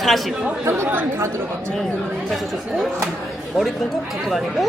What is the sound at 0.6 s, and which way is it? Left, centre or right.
Speech, right.